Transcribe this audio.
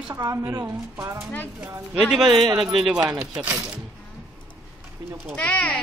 Sa camera, oh. Parang Pwede ba nagliliwanag siya pag ano? Pinopokus. Te!